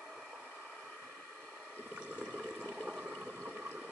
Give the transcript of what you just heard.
(no speech)